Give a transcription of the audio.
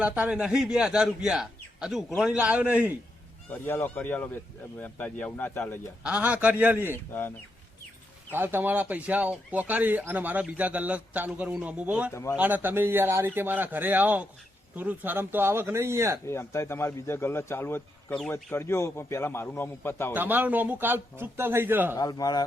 અત્યારે નહીં 2000 રૂપિયા હજુ ઉઘરાણી લાવ્યો નહીં. કરિયાલો કરિયાલો બે એમતાજી, આવું ના ચાલે યાર. હા, કરી આલીએ. ના, ના. કાલ તમારા પૈસા પોકારી અને મારા બીજા ગલ્લા ચાલુ કરવું નોમું, બરોબર? અને તમે યાર આ રીતે મારા ઘરે આવો, થોડું શરમ તો આવે કે નહીં યાર? એ એમતાજી, તમારે બીજા ગલ્લા ચાલુ હોય કરવું હોય તો કરજો, પણ પેલા મારું નામ પતાવો. તમારું નોમું કાલ ચૂકતા થઈ જશે. કાલ મારા.